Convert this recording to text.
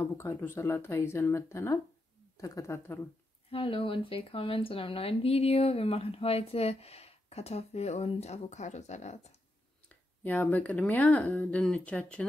አቮካዶ ሰላጣ ይዘን መጥተናል። ተከታተሉን። Hallo und willkommen zu einem neuen Video. Wir machen heute Kartoffel- und Avocadosalat. ያ በቅድሚያ ድንቻችንን